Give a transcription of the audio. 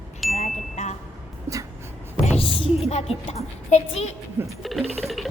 잘하겠다. 열심히 하겠다. 됐지?